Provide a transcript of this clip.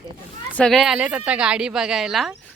सगळे आलेत आता गाडी बघायला.